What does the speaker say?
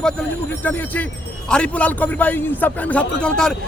Notice জানিয়েছি। আরিফুল আল কবির ভাই ইনসাফ কায়েমী ছাত্র জনতার।